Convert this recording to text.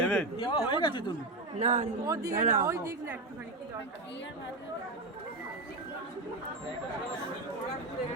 দেওয়া হয়ে গেছে তো। না, ওদিকে না, ওই দিক না, একটুখানি কি দরকার।